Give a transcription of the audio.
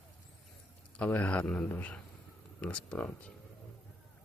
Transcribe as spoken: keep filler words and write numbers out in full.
Але гарно дуже, насправді.